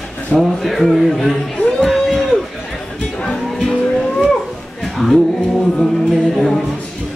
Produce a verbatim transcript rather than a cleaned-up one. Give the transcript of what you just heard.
Off the prairie and over meadows.